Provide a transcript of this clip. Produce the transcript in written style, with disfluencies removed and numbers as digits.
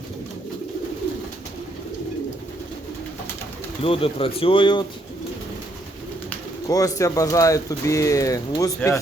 Люди працюють. Костя, бажаю тобі успіхів.